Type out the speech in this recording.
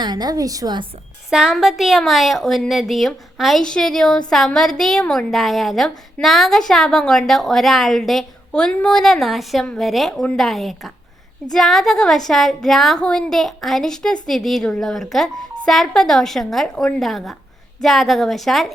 വിശ്വാസം. സാമ്പത്തികമായ ഉന്നതിയും ഐശ്വര്യവും സമൃദ്ധിയും ഉണ്ടായാലും നാഗശാപം കൊണ്ട് ഒരാളുടെ ഉന്മൂലനാശം വരെ ഉണ്ടായേക്കാം. ജാതകവശാൽ രാഹുവിന്റെ അനിഷ്ടസ്ഥിതിയിലുള്ളവർക്ക് സർപ്പദോഷങ്ങൾ ഉണ്ടാകാം. ജാതകവശാൽ.